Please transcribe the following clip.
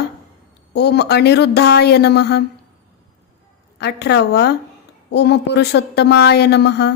ओम अनिरुद्धाय नमः. 18वा ओम पुरुषोत्तमाय नमः.